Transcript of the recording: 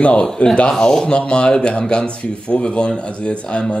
Genau, da auch nochmal, wir haben ganz viel vor. Wir wollen also jetzt einmal